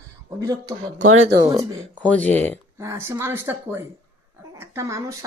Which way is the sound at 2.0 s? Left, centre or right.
Centre.